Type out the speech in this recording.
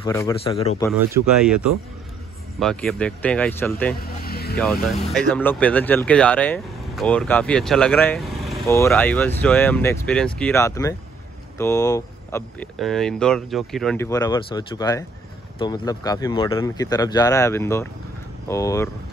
4 hours अगर open हो चुका है ये तो। बाकी अब देखते हैं गाइस, चलते हैं क्या होता है। गाइस हम लोग पैदल चल के जा रहे हैं और काफ़ी अच्छा लग रहा है। और आईबस जो है हमने एक्सपीरियंस की रात में, तो अब इंदौर जो कि 24 आवर्स हो चुका है, तो मतलब काफ़ी मॉडर्न की तरफ जा रहा है अब इंदौर। और।